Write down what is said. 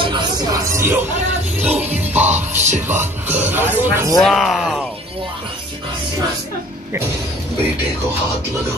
बाप से बात कर। वाह। बेटे को हाथ लगा।